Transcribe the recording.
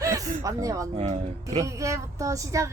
맞네요, 맞네요. 그런 그게부터 시작.